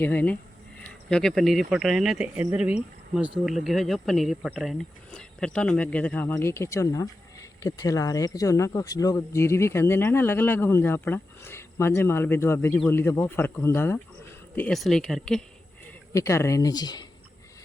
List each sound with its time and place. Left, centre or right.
0.0 s speech: centre